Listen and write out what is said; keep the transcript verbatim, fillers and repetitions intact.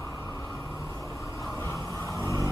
(no speech)